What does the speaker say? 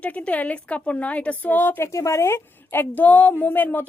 এটা কিন্তু অ্যালেক্স কাপড় না, এটা সফট একেবারে একদম মোমের মতো।